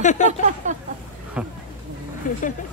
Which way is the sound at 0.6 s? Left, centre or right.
Right.